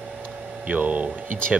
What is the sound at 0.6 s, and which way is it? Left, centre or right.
Speech, right.